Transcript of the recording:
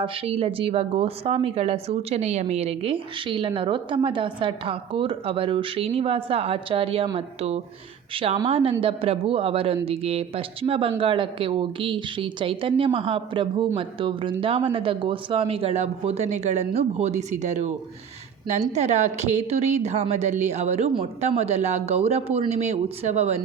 ಶ್ರೀಲ ಜೀವ ಗೋಸ್ವಾಮಿಗಳ ಸೂಚನೆಯ ಮೇರೆಗೆ ಶ್ರೀಲ ನರೋತ್ತಮದಾಸ ಠಾಕೂರ್ ಅವರು ಶ್ರೀನಿವಾಸ ಆಚಾರ್ಯ ಮತ್ತು ಶ್ಯಾಮಾನಂದ ಪ್ರಭು ಅವರೊಂದಿಗೆ ಪಶ್ಚಿಮ ಬಂಗಾಳಕ್ಕೆ ಹೋಗಿ ಶ್ರೀ ಚೈತನ್ಯ ಮಹಾಪ್ರಭು ಮತ್ತು ವೃಂದಾವನದ ಗೋಸ್ವಾಮಿಗಳ ಬೋಧನೆಗಳನ್ನು ಬೋಧಿಸಿದರು. ನಂತರ ಖೇತುರಿ ಧಾಮದಲ್ಲಿ ಅವರು ಮೊಟ್ಟಮೊದಲ ಗೌರ ಪೂರ್ಣಿಮೆ ಉತ್ಸವವನ್ನು.